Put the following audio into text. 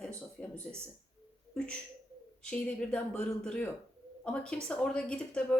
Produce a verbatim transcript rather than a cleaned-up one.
Ayasofya Müzesi. Üç şeyi de birden barındırıyor. Ama kimse orada gidip de böyle